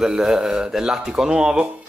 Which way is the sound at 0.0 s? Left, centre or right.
Centre.